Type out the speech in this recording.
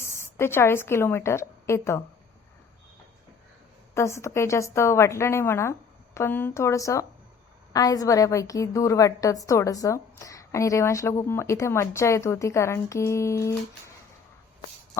ते 40 किलोमीटर येतं. तसं तर काही जास्त वाटलं नाही म्हणा, पण थोडंसं आहेच, बऱ्यापैकी दूर वाटतंच थोडंसं. आणि रेवांशला खूप इथे मज्जा येत होती, कारण की.